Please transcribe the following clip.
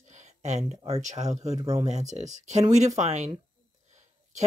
and our childhood romances. Can we define?